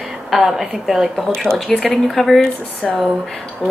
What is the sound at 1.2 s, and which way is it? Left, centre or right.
A woman's voice, centre.